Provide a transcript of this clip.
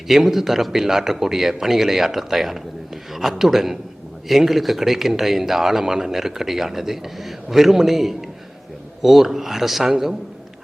எமது தரப்பில் ஆற்றக்கூடிய பணிகளை ஆற்ற தயார். அத்துடன் எங்களுக்கு கிடைக்கின்ற இந்த ஆழமான நெருக்கடியானது வெறுமனே ஓர் அரசாங்கம்.